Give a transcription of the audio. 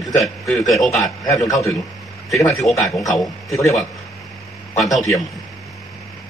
คือเกิดโอกาสให้ประชาชนเข้าถึงสิ่งที่มันคือโอกาสของเขาที่เขาเรียกว่า ความเท่าเทียม